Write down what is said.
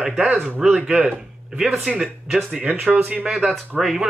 Like, that is really good. If you haven't seen just the intros he made, that's great.